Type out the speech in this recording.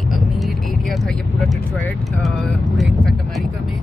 अमीर एरिया था ये पूरा डिट्रॉइट, पूरे इनफैक्ट अमेरिका में।